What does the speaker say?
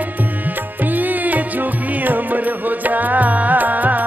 P जोगी अमर हो जा।